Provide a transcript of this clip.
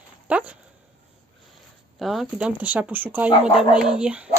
Так? Так, ідемо ще пошукаємо, де вона є.